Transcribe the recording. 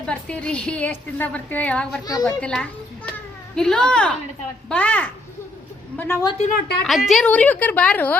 ಬರ್ತೀವ್ರಿ, ಎಷ್ಟು ದಿನದಾಗ ಬರ್ತೀವ, ಯಾವಾಗ ಬರ್ತೀವ ಗೊತ್ತಿಲ್ಲ. ಇಲ್ಲೋ ಬಾ, ನಾವು ಓದ್ತೀವಿ ನೋಡಿ. ಟಾಟಾ. ಅಜ್ಜೇರ್ ಊರಿಗೆ ಹೋಗ್ಕರ್ ಬಾರು.